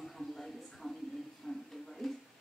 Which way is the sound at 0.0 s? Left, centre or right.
Centre.